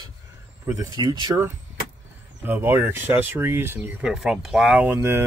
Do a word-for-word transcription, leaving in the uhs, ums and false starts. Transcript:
For the future of all your accessories, and you can put a front plow in this.